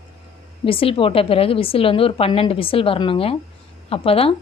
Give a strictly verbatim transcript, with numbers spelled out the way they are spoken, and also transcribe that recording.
Whistle போட்ட பிறகு whistle வந்து ஒரு பன்னெண்டு விசில் வரணுங்க. அப்போ தான்.